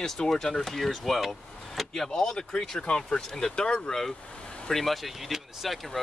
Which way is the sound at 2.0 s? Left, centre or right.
Centre.